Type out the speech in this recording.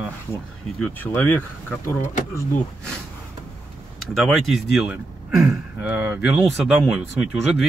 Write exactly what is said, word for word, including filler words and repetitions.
Вот идет человек, которого жду. Давайте сделаем. Вернулся домой. Вот смотрите, уже двести.